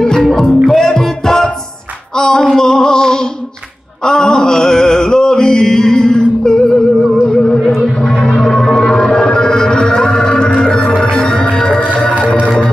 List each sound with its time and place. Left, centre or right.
0.0 s music: centre
2.1 s female singing: centre
4.0 s male singing: centre
7.3 s music: centre
8.0 s music: left